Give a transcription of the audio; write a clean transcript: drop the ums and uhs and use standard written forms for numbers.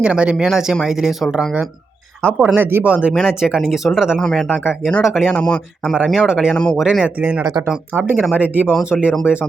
மாதிரி மீனாட்சியும் மைதிலியும் சொல்கிறாங்க. அப்போ உடனே தீபா வந்து, மீனாட்சி அக்கா நீங்கள் சொல்கிறதெல்லாம் வேண்டாம்க்கா, என்னோட கல்யாணமும் நம்ம ரம்யாவோட கல்யாணமும் ஒரே நேரத்துலேயே நடக்கட்டும் அப்படிங்கிற மாதிரி தீபாவும் சொல்லி ரொம்ப.